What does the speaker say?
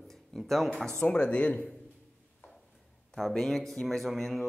Então, a sombra dele tá bem aqui, mais ou menos.